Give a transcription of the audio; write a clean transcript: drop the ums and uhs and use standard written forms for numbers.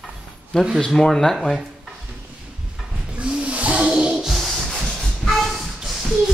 Look, there's more in that way.